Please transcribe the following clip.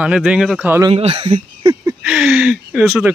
खाने देंगे तो खा लूँगा। वैसे तो।